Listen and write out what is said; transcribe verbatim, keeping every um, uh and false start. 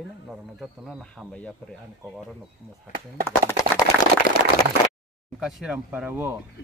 Norokno jotono hambai yapharwi ani kok oro no mwthaksin. Kasirampara o.